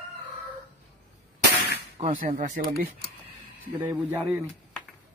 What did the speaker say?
Konsentrasi lebih segede ibu jari ini.